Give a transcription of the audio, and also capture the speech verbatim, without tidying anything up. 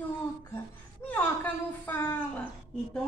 Minhoca. Minhoca não fala. Então.